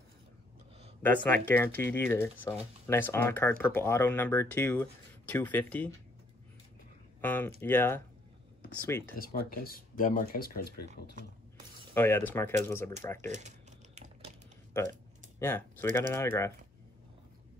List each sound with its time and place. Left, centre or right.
1.0 s speech: centre
7.2 s speech: centre
9.2 s speech: left
11.9 s speech: centre
13.3 s typing: right
14.7 s a sound: centre
16.1 s speech: centre